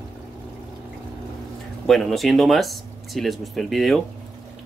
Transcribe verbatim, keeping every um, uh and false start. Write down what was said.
Bueno, no siendo más, si les gustó el video,